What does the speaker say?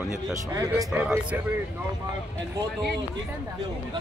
Też mamy restaurację.